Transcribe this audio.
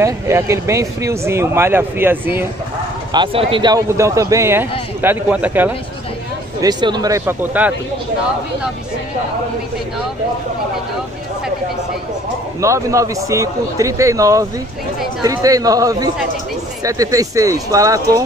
É aquele bem friozinho, malha friazinha. A senhora tem de algodão também, é? Tá de quanto aquela? Deixa seu número aí para contato. 995 39 39 76. 995 39 39 76. Falar com